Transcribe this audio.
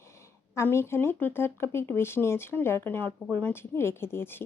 আমি এখানে 2/3 কাপে একটু বেশি নিয়েছিলাম, যার কারণে অল্প পরিমাণ চিনি রেখে দিয়েছি।